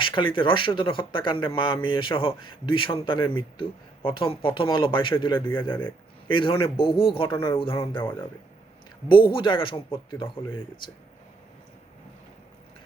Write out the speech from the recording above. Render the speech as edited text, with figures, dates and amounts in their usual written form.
বাঁশখালীতে রহস্যজনক হত্যাকাণ্ডে মা মেয়ে সহ দুই সন্তানের মৃত্যু, প্রথম আলো 22 জুলাই 2001। এই ধরনের বহু ঘটনার উদাহরণ দেওয়া যাবে। বহু জায়গা সম্পত্তি দখল হয়ে গেছে।